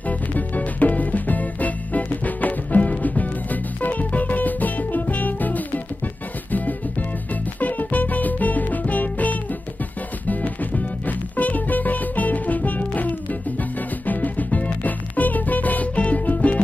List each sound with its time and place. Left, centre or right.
0.4 s music: left